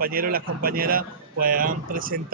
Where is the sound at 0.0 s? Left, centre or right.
Right.